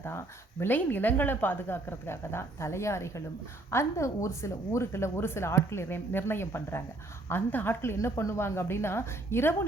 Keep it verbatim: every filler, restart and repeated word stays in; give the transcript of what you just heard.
தான், விளை நிலங்களை பாதுகாக்கிறதுக்காக தான் தலையாரிகளும் அந்த ஒரு சில ஊருக்குள்ள ஒரு சில ஆட்கள் நிர்ணயம் பண்ணுறாங்க. அந்த ஆட்கள் என்ன பண்ணுவாங்க அப்படின்னா, இரவு.